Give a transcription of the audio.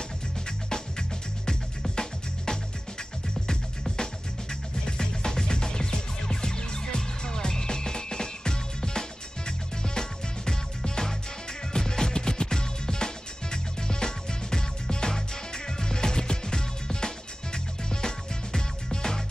Exclusive collection.